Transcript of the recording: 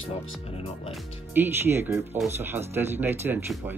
Slots and are not late. Each year group also has designated entry points.